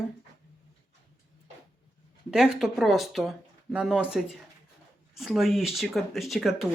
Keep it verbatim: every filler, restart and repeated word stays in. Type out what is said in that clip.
Дехто просто наносить слої щекатурки.